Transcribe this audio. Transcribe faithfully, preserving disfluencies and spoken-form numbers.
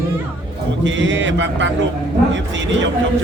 โอเค ปังปังๆลูก FC นิยมชม